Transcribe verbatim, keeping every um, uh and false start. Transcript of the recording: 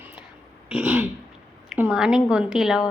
Morning గొంతు ఇలా.